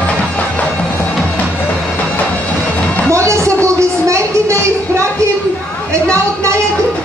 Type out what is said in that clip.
Моля с аплодисменти да изпратим една от най-